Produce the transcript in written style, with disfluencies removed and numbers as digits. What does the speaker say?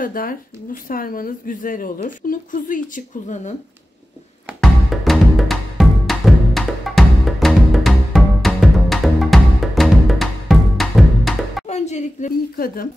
Kadar bu sarmanız güzel olur. Bunu kuzu içi kullanın. Öncelikle yıkadım.